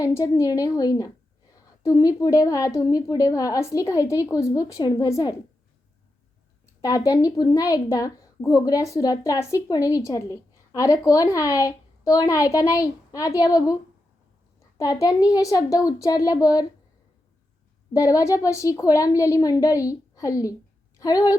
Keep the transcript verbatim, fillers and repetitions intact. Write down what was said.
त्यांच्यात निर्णय होईना. तुम्ही पुढे व्हा, तुम्ही पुढे व्हा असली काहीतरी कुजबूज क्षणभर झाली. तात्यांनी पुन्हा एकदा घोगऱ्या सुरात त्रासिकपणे विचारले, अरे कोण हाय? तोंड हाय का नाही? आत या बघू. तात्यांनी हे शब्द उच्चारल्याबरोबर दरवाजापाशी खोळंबलेली मंडळी हलली. हळूहळू.